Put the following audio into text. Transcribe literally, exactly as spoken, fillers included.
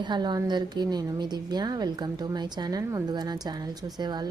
Hello అందరికీ, నేను మీ దివ్య. Welcome to my channel. ముందుగా నా ఛానల్ చూసే వాళ్ళు.